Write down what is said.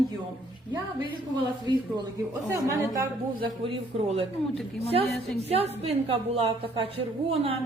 Я вилікувала своїх кроликів. Оце в мене так був захворів кролик. Ну, такий Вся спинка була така червона.